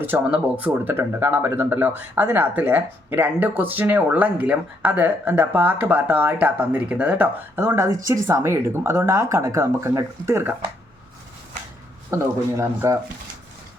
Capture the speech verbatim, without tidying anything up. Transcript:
ചുമന്ന ബോക്സ് കൊടുത്തിട്ടുണ്ട്, കാണാൻ പറ്റുന്നുണ്ടല്ലോ. അതിനകത്തിൽ രണ്ട് ക്വസ്റ്റ്യനേ ഉള്ളെങ്കിലും അത് എന്താ പാർട്ട് പാർട്ടായിട്ടാണ് തന്നിരിക്കുന്നത് കേട്ടോ. അതുകൊണ്ട് അത് ഇച്ചിരി സമയം എടുക്കും. അതുകൊണ്ട് ആ കണക്ക് നമുക്കങ്ങ് തീർക്കാം. അപ്പം നോക്കൂ, നമുക്ക്.